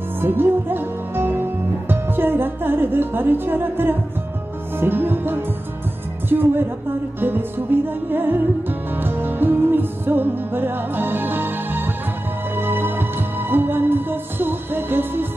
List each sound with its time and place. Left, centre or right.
0.2 s music: right
6.2 s a woman's voice: right
7.2 s music: right